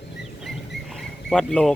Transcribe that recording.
วัดโล